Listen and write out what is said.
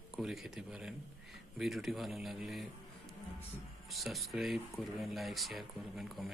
করে খেতে পারেন। ভিডিওটি ভালো লাগলে সাবস্ক্রাইব করবেন, লাইক, শেয়ার করবেন, কমেন্ট।